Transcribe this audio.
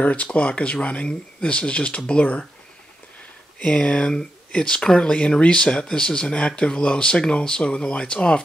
Clock is running. This is just a blur. And it's currently in reset. This is an active low signal, so when the light's off,